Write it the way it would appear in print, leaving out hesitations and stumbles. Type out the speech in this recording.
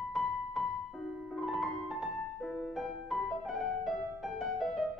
(no speech)